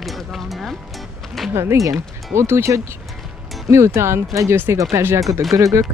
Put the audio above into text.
Birodalom, nem? Hát igen. Volt úgy, hogy miután legyőzték a perzsákat a görögök,